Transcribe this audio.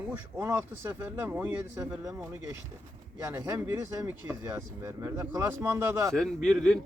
Kuş 16 seferle mi 17 seferle mi onu geçti. Yani hem biriz hem ikiyiz Yasin Mermer'de. Klasmanda da Sen birdin.